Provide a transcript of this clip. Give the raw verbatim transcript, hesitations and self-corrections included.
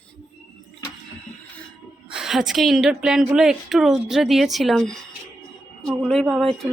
আজকে ইনডোর প্ল্যান্টগুলো একটু রৌদ্রে দিয়েছিলাম, ওগুলোই বাবাই তুলে।